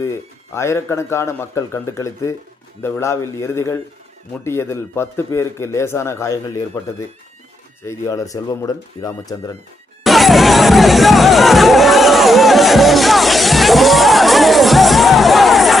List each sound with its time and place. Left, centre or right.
0.0 s speech: centre
10.0 s music: centre